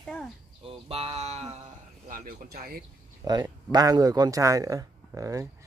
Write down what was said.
Ba là đều con trai hết. Đấy, ba người con trai nữa. Đấy.